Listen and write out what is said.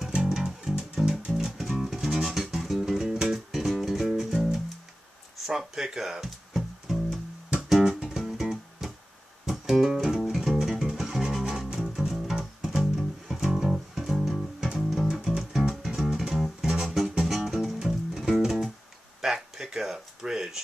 Front pickup. Back pickup, bridge.